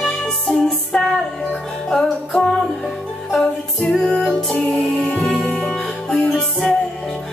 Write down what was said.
It's in the static of a corner of a tube TV. We would sit.